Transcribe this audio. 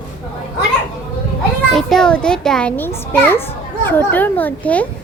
এটা ওদের dining space, ছোটোর মধ্যে।